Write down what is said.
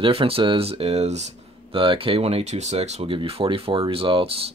The difference is the K1826 will give you 44 results.